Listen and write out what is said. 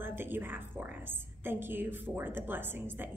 Love that you have for us. Thank you for the blessings that